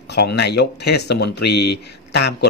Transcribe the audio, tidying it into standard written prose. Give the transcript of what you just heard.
ของนายกเทศมนตรีตามกฎ